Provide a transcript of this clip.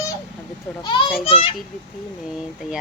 अभी थोड़ा चाय वाय पी ली थी ने तैयार।